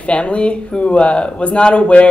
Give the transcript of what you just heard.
Family who was not aware.